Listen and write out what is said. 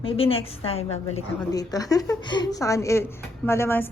Maybe next time, babalik ako dito. Malamang.